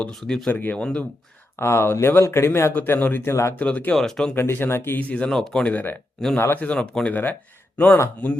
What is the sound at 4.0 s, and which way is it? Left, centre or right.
Speech, centre.